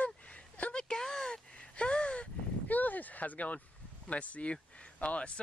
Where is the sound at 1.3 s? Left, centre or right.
Left.